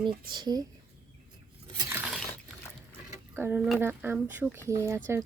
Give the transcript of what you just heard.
নিচ্ছি, কারণ ওরা আম শুকিয়ে আচার।